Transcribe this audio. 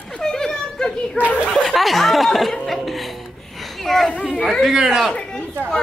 Cookie crumbs. I figured it out.